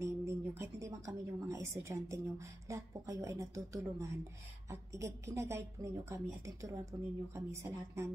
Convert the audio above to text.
Ninyo, kahit hindi man kami yung mga estudyante nyo, lahat po kayo ay nagtutulungan at ginaguide po ninyo kami at tinuturuan po ninyo kami sa lahat namin.